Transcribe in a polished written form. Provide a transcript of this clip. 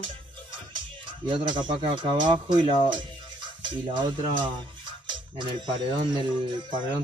Y otra capaz que acá abajo y la otra en el paredón del paredón.